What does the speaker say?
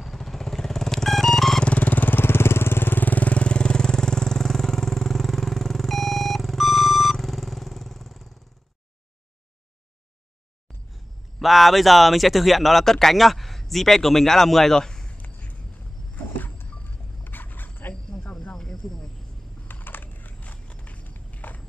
Và bây giờ mình sẽ thực hiện đó là cất cánh nhá. GPS của mình đã là 10 rồi. Anh sau em xin này.